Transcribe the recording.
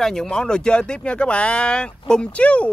Ra những món đồ chơi tiếp nha các bạn. Bùng chiu.